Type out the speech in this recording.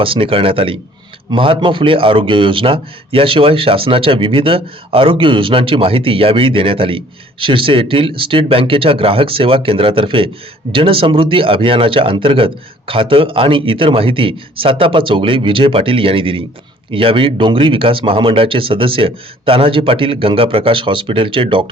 तपासणी करण्यात आली. महात्मा फुले आरोग्य योजना याशिवाय शासनाच्या विविध आरोग्य योजनांची माहिती यावेळी देण्यात आली. शिरसे येथील स्टेट बँकेच्या ग्राहक सेवा केंद्रातर्फे जनसमृद्धी अभियानाच्या अंतर्गत खातं आणि इतर माहिती सातापा चौगले, विजय पाटील यांनी दिली. यावेळी डोंगरी विकास महामंडळाचे सदस्य तानाजी पाटील, गंगाप्रकाश हॉस्पिटलचे डॉक्टर.